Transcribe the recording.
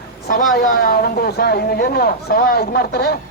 ಸಭಾ ಒಂದು ಏನು ಸಭಾ ಇದು ಮಾಡ್ತಾರೆ.